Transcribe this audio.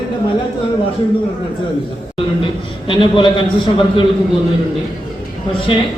മലയാളത്തിലാണ് ഭാഷ മനസ്സിലാകുന്നില്ല. എന്നെ പോലെ കൺസ്ട്രക്ഷൻ വർക്കുകൾക്ക് പോകുന്നവരുണ്ട്. പക്ഷേ.